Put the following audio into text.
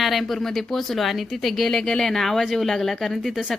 नारायणपूरमध्ये पोहोचलो आणि तिथे गेल्या गेल्या ना आवाज येऊ लागला, कारण तिथं.